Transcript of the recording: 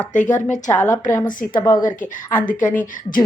అత్తయ్య గారి మీద చాలా ప్రేమ సీతాబాబు గారికి. అందుకని.